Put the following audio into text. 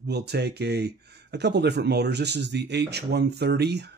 We'll take a couple different motors. This is the H130.